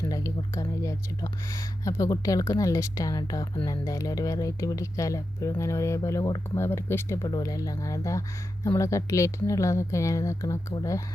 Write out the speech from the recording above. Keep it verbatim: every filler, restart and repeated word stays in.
ഉണ്ടാക്കി കൊടുക്കാമെന്ന് വിചാരിച്ചിട്ടോ. അപ്പോൾ കുട്ടികൾക്ക് നല്ല ഇഷ്ടമാണ് കേട്ടോ. അപ്പം എന്തായാലും ഒരു വെറൈറ്റി പിടിക്കാമല്ലോ, എപ്പോഴും ഇങ്ങനെ ഒരേപോലെ കൊടുക്കുമ്പോൾ അവർക്ക് ഇഷ്ടപ്പെടില്ലല്ലോ. അങ്ങനെ ഇതാ നമ്മളെ കട്ട്ലേറ്റിനുള്ളതൊക്കെ ഞാൻ ഇതാക്കണൊക്കെ ഇവിടെ.